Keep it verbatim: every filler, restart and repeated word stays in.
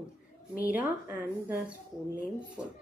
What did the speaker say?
Meera and the school name full.